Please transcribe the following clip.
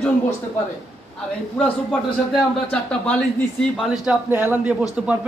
জন বসতে পারে। আর এই পুরা সোফাটার সাথে আমরা চারটা বালিশ দিচ্ছি, বালিশটা আপনি হেলান দিয়ে বসতে পারবেন।